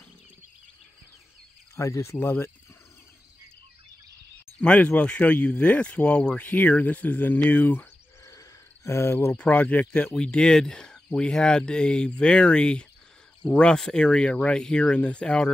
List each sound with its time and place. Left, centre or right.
1.8 s speech: left
4.6 s speech: left
8.8 s speech: left
9.4 s speech: left
10.1 s speech: centre